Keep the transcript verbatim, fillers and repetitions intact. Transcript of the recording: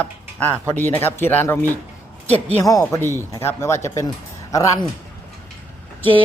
อ่าพอดีนะครับที่ร้านเรามี เจ็ด ยี่ห้อพอดีนะครับ ไม่ว่าจะเป็นรัน J.